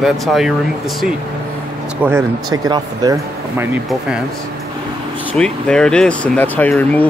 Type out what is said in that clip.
That's how you remove the seat. Let's go ahead and take it off of there. I might need both hands. Sweet, there it is, and that's how you remove